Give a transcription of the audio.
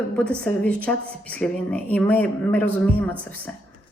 Буде це вивчатися після війни, і ми розуміємо це все.